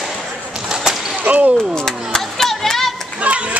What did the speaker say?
Oh! Let's go, Dad!